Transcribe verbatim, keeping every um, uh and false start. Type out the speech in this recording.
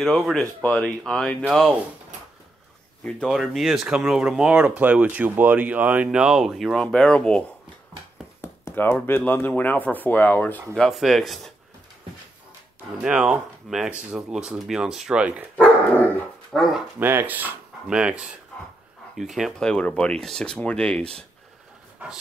Get over this, buddy. I know. Your daughter Mia is coming over tomorrow to play with you, buddy. I know. You're unbearable. God forbid London went out for four hours and got fixed. And now, Max is, looks to be on strike. Max, Max, you can't play with her, buddy. Six more days.